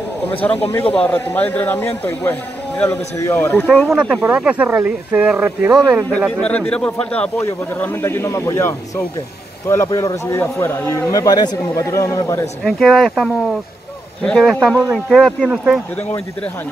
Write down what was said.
Comenzaron conmigo para retomar el entrenamiento y pues mira lo que se dio ahora. Usted hubo una temporada que se retiró del atletismo. Me retiré por falta de apoyo, porque realmente aquí no me apoyaba. So que todo el apoyo lo recibí de afuera y no me parece, como ecuatoriano no me parece. ¿En qué edad estamos? ¿En qué edad estamos? ¿En qué edad tiene usted? Yo tengo 23 años.